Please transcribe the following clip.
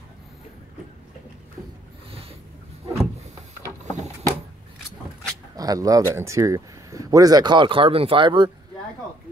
I love that interior. What is that called? Carbon fiber? Yeah, I call it.